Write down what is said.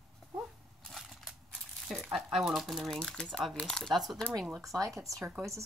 Here, I won't open the ring because it's obvious, but that's what the ring looks like. It's turquoise as